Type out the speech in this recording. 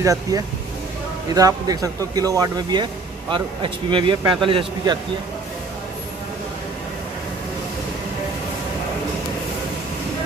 जाती है। इधर आप देख सकते हो किलो वाट में भी है और HP में भी है, 45 HP की आती है।